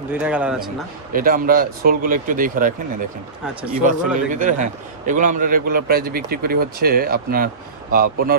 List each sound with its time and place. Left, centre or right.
0.1 s a man's voice: centre
1.1 s a man's voice: right
3.8 s a man's voice: right